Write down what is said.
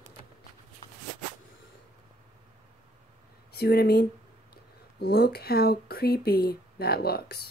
See what I mean? Look how creepy that looks.